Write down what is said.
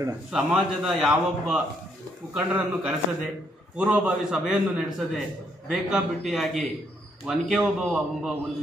ಸಮಾಜದ ಯಾವೊಬ್ಬ ಮುಖಂಡರನ್ನು ಕರೆಸದೆ, ಪೂರ್ವಭಾವಿ ಸಭೆಯನ್ನು ನಡೆಸದೆ ಬೇಕಾಬಿಟ್ಟಿಯಾಗಿ ಒನಕೆ ಒಬ್ಬ ಒಂದು.